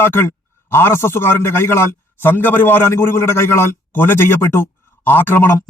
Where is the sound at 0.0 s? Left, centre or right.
Left.